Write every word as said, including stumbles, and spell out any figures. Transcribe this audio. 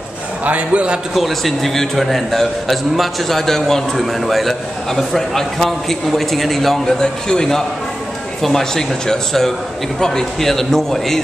I will have to call this interview to an end, though, as much as I don't want to, Manuela. I'm afraid I can't keep them waiting any longer. They're queuing up for my signature, so you can probably hear the noise.